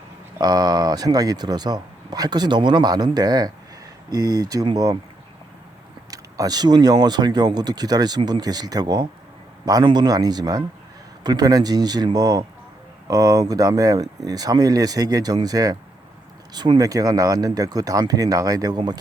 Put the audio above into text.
생각이 들어서 할 것이 너무나 많은데 이 지금 뭐 쉬운 영어 설교 그것도 기다리신 분 계실 테고 많은 분은 아니지만 불편한 진실 뭐 그 다음에 사무엘의 세계 정세 스물 몇 개가 나갔는데 그 다음 편이 나가야 되고 뭐.